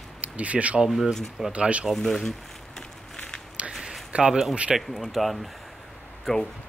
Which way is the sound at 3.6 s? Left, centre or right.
Right.